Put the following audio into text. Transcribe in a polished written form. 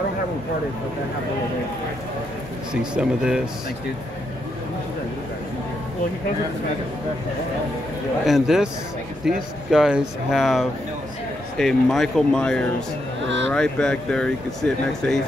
See some of this. Thanks, dude. And these guys have a Michael Myers right back there. You can see it next to